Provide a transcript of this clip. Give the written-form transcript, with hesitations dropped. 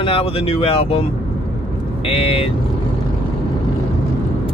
Out with a new album, and